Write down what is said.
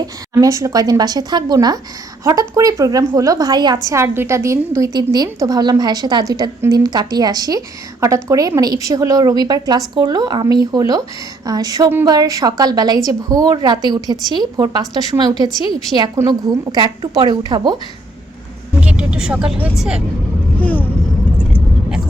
আমি আসলে কয়দিন বাসায় থাকবো না, হঠাৎ করে প্রোগ্রাম হলো, ভাই আছে আর 2টা দিন, 2-3 দিন, তো ভাবলাম ভাইয়ের সাথে আর 2টা দিন কাটিয়ে আসি। হঠাৎ করে মানে ইপসি হলো রবিবার ক্লাস করলো, আমি হলো সোমবার সকালবেলায় যে ভোর রাতে উঠেছি, ভোর 5টার সময় উঠেছি। ইপসি এখনও ঘুম, ওকে একটু পরে উঠাবো। কি একটু একটু সকাল হয়েছে? এখন।